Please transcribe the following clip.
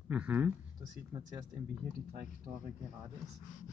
Da sieht man zuerst eben, wie hier die Trajektorie gerade ist.